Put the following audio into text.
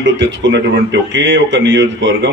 తెచ్చుకున్నటువంటి ఒకే ఒక నియోజకవర్గం.